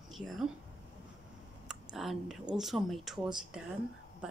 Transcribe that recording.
Yeah, and also my toes done.